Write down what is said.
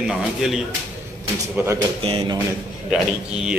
नान के लिए। इनसे पता करते हैं, इन्होंने रेडी की।